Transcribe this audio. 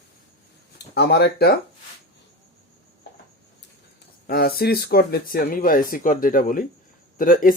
আমার একটা series cord নিচ্ছি আমি, বা এসি কর্ড যেটা বলি। তো।